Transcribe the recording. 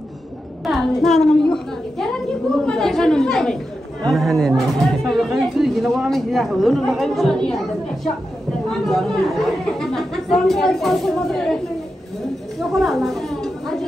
नखाने नि।